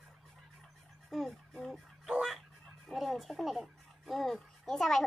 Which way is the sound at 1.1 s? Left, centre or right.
Centre.